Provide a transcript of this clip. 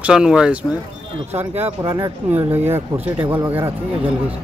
नुकसान हुआ है इसमें? नुकसान क्या, पुराने ये कुर्सी टेबल वगैरह थी, ये जल गई।